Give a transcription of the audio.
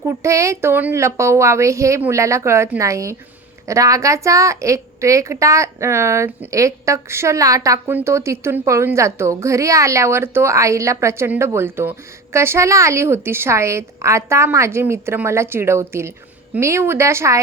कुठे तोंड लपवावे हे मुलाला कळत नाही. रागाचा एकटक्ष टाकून तो तिथून पळून जातो. घरी आल्यावर तो आईला प्रचंड बोलतो. कशाला आली होतीस शाळेत? आता माझे मित्र मला चिडवतील. मी उद्या शाळेत.